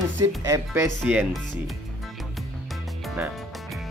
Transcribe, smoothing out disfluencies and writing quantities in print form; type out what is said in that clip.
Prinsip efisiensi. Nah,